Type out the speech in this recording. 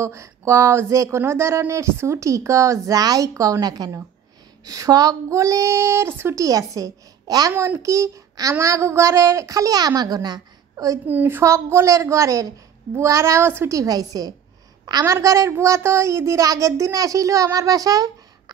কও, যে কোনো ধরনের ছুটি কও, যাই কও না কেন, সকলের ছুটি আছে। এমনকি আমাগো ঘরের, খালি আমাগো না, ওই সকলের ঘরের বুয়ারাও ছুটি পাইছে। আমার ঘরের বুয়া তো ঈদের আগের দিন আসিল আমার বাসায়।